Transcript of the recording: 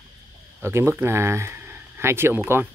Ở cái mức là 2 triệu một con.